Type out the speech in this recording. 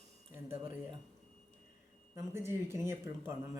എന്താ പറയുക, നമുക്ക് ജീവിക്കണമെങ്കിൽ എപ്പോഴും പണം.